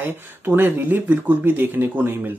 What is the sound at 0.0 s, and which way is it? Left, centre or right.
Speech, right.